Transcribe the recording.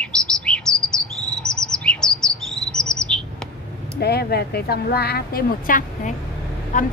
Đấy, về cái dòng loa AT100 đấy. Âm.